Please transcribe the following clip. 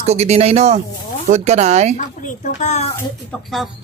Ko gid ni, Nay, no? Oo. Tuod ka, Nay? Maprito ka, ituksaw.